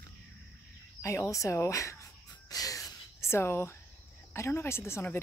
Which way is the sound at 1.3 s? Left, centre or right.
Left.